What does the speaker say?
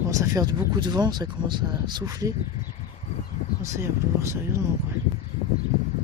Commence à faire beaucoup de vent, ça commence à souffler. Ça commence à pleuvoir sérieusement, quoi.